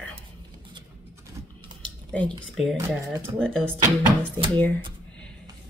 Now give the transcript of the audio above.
Thank you, Spirit Guides. What else do you want us to hear?